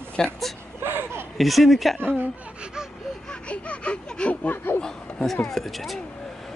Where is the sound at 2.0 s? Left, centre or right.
Right.